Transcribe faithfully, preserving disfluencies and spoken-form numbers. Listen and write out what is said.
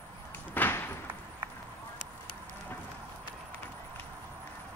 (no speech)